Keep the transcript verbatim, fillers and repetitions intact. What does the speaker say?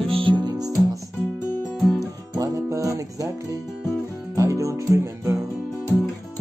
The shooting stars. What happened exactly? I don't remember.